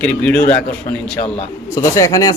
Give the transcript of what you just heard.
ভিডিওর আকর্ষণ ইনশাআল্লাহ। সো দর্শক, এখানে।